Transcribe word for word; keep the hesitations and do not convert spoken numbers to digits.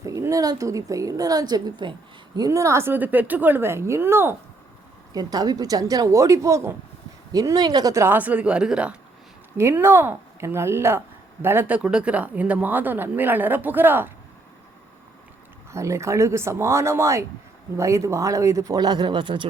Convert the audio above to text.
இன்னும் நான் துதிப்பேன், இன்னும் நான் ஜெபிப்பேன், இன்னும் நான் ஆசீர்வாதத்தை பெற்றுக்கொள்வேன், இன்னும் என் தவிப்பு சஞ்சலம் ஓடி போகும், இன்னும் எங்கள் கர்த்தர் ஆசீர்வதிக்க வருகிறார், இன்னும் என் நல்ல பலத்தை கொடுக்கிறார், இந்த மாதம் நன்மையினால் நிரப்புகிறார். அதில் கழுகு சமானமாய் வயது வாழ வயது போலாகிற வசனம்.